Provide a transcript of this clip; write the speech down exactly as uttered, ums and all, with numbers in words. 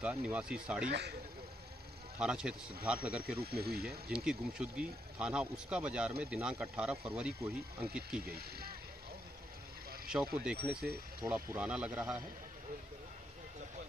निवासी साड़ी थाना क्षेत्र सिद्धार्थनगर के रूप में हुई है, जिनकी गुमशुदगी थाना उसका बाजार में दिनांक अठारह फरवरी को ही अंकित की गई थी। शव को देखने से थोड़ा पुराना लग रहा है।